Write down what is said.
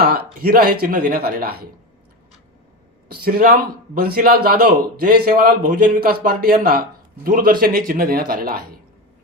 हिरा हे चिन्ह देण्यात आलेलं आहे. श्रीराम बन्सीलाल जाधव, जय सेवालाल बहुजन विकास पार्टी यांना दूरदर्शन हे चिन्ह देण्यात आलेलं आहे.